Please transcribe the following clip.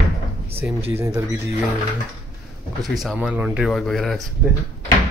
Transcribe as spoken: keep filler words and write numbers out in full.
Same चीज़ें इधर भी दी गई हैं, कुछ भी सामान लॉन्ड्री वगैरह रख सकते हैं।